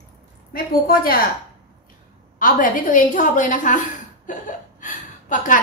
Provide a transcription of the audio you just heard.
แม่ปูก็จะ เอาแบบที่ตัวเองชอบเลยนะคะ ผักกาด